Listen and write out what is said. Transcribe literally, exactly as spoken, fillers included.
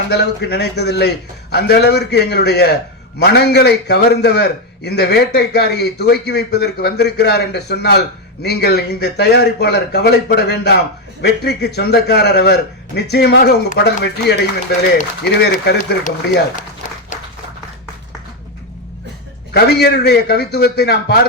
அந்த அளவுக்கு நினைத்ததில்லை. அந்த அளவிற்கு எங்களுடைய மனங்களை கவர்ந்தவர் இந்த வேட்டைக்காரியை துவக்கி வைப்பதற்கு வந்திருக்கிறார் என்று சொன்னால் நீங்கள் இந்த தயாரிப்பாளர் கவலைப்பட வேண்டாம். வெற்றிக்கு சொந்தக்காரர் அவர். நிச்சயமாக உங்க படம் வெற்றி அடையும் என்பதிலே இருவேறு கருத்து இருக்க முடியாது. கவிஞருடைய கவித்துவத்தை நாம் பார்த்து.